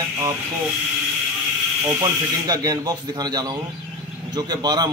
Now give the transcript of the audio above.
आपको open fitting का gain box दिखाने जा रहा हूँ, जो कि 12।